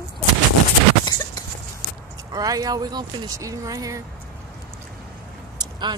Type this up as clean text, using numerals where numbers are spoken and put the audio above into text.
Alright, y'all, we're gonna finish eating right here.